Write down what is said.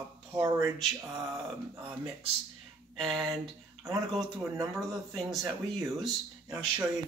porridge mix. And I want to go through a number of the things that we use, and I'll show you.